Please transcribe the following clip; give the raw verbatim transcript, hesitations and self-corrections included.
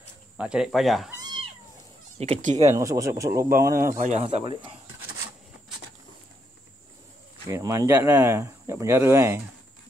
Nak cari payah. Dia kecil kan, masuk-masuk masuk lubang mana payah nak tak balik. Okay, manjat lah. Kat penjara eh.